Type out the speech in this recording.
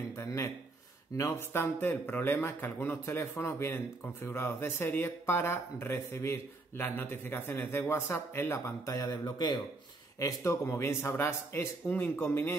Internet. No obstante, el problema es que algunos teléfonos vienen configurados de serie para recibir las notificaciones de WhatsApp en la pantalla de bloqueo. Esto, como bien sabrás, es un inconveniente.